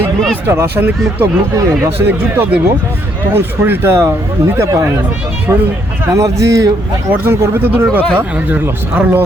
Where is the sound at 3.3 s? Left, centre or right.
Right.